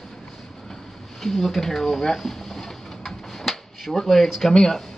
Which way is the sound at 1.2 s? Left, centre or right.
Centre.